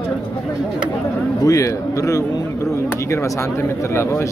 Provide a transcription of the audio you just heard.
Bo'yi 1.10, 1.20 santimetrlar bor.